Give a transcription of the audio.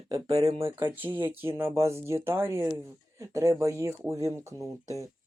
Перемикачі, які на бас-гітарі, треба їх увімкнути.